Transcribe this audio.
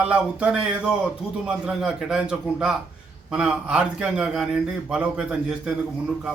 అలా ఉత్తనే ఏదో తూతు మంత్రంగా కేటాయించకుండా మన ఆర్థికంగా కానివ్వండి బలోపేతం చేసేందుకు మున్నూరు.